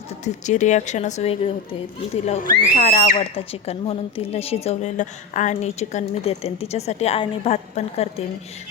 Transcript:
तर तिची रिॲक्शनच वेगळी होते. तिला पण फार आवडतं चिकन, म्हणून तिला शिजवलेलं आणि चिकन मी देते आणि तिच्यासाठी आणि भात पण करते मी.